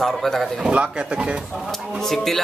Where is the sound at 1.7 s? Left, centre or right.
Centre.